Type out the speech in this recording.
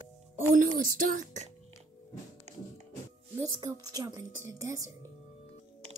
Oh no, it's stuck. Let's go jump into the desert.